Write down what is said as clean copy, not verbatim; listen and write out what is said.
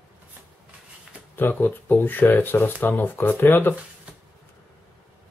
Так вот получается расстановка отрядов.